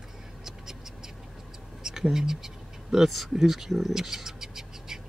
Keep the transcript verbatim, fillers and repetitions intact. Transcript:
כן. That's, he's curious.